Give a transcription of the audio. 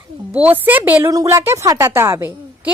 বসে বেলুনগুলাকে ফাটাতে হবে। কে?